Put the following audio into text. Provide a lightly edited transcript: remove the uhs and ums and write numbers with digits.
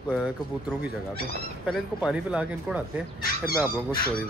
कबूतरों की जगह पे। पहले इनको पानी पिला के इनको उड़ाते हैं, फिर मैं आप लोगों को स्टोरी।